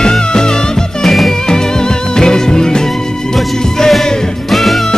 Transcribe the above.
Just relationship. What you say?